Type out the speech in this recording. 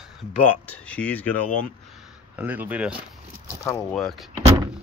But she is going to want a little bit of panel work.